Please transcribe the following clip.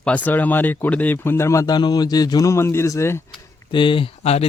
પાછળ અમારી કુળદેવી ફુંદર માતાનું જે જૂનું મંદિર છે તે આ રીતે.